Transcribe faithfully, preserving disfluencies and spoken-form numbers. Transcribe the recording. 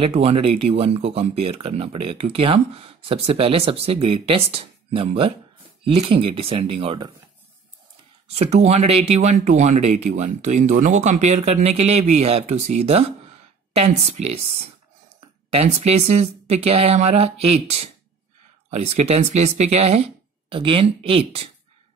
दो सौ इक्यासी को कंपेयर करना पड़ेगा, क्योंकि हम सबसे पहले सबसे ग्रेटेस्ट नंबर लिखेंगे डिसेंडिंग ऑर्डर में। सो दो सौ इक्यासी, दो सौ इक्यासी, तो इन दोनों को कंपेयर करने के लिए we have to see the tens place. Tens places पे क्या है हमारा? एट, और इसके टेंस प्लेस पे क्या है? Again eight.